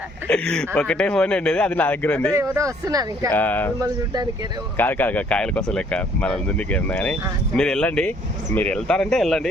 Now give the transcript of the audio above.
ఒకటే ఫోన్ ఉండేది, అది నా దగ్గర ఉంది. ఎవరో వస్తున్నారు ఇంకా మిమ్మల్ని చూడ్డానికి. కాదు కాదు కాదు, కాయల కోసం లెక్క మన ముందుకు కానీ మీరు వెళ్ళండి, మీరు వెళ్తారంటే వెళ్ళండి.